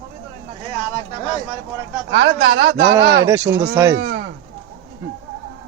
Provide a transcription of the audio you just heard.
আরে দাঁড়া। না না না, এটা সুন্দর সাইজ।